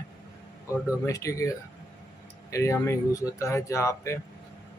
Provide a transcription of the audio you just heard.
और domestic area में use होता है जहाँ पे।